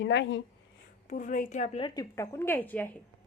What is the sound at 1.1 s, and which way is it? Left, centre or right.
A woman's voice, left.